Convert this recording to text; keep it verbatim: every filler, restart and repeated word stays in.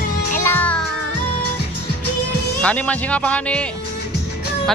Halo. Hani mancing apa Hani?